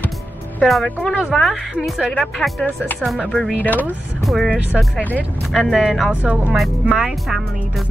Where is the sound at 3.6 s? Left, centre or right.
Left.